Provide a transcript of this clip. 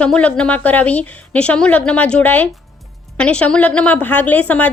સમૂહ લગ્નમાં કરાવી ને સમૂહ લગ્નમાં જોડાય અને સમૂહ લગ્નમાં ભાગ લઈ સમાજ.